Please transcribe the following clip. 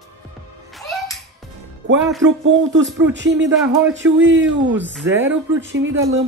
4 pontos pro time da Hot Wheels, 0 pro time da.